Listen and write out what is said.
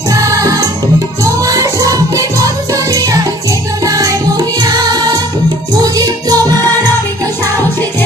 তোমার স্বপ্নে পথ চলি আমি চেতনায় মহিয়া, মুজিব তোমার অমিত সাহসে।